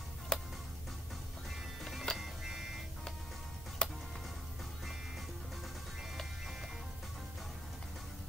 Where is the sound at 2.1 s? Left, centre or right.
Centre.